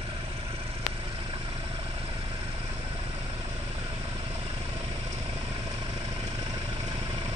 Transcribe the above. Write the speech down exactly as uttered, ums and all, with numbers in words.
(no speech)